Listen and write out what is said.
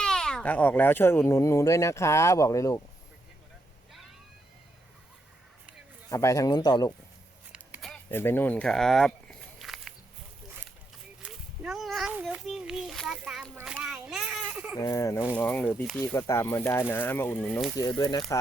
ถ้าออกแล้วช่วยอุดหนุนหนูด้วยนะคะ บอกเลยลูก เอาไปทางนู้นต่อลูก เดินไปนู่นครับ น้องๆหรือพี่ๆก็ตามมาได้นะ น้องๆหรือพี่ๆก็ตามมาได้นะ มาอุดหนุนน้องเกลด้วยนะคะ